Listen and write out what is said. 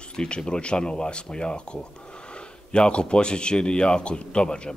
Što se tiče broj članova smo jako, jako posjećeni, jako dobar džemat.